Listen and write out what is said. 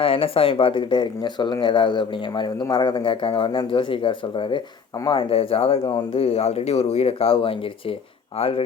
என்ன சாமி பார்த்துக்கிட்டே இருக்கீங்க, சொல்லுங்கள் ஏதாவது அப்படிங்கிற மாதிரி வந்து மரகதம் கேட்காங்க. உடனே அந்த ஜோசியக்காரர் சொல்கிறாரு, அம்மா இந்த ஜாதகம் வந்து ஆல்ரெடி ஒரு உயிரை காவு வாங்கிருச்சு. ஆல்ரெடி.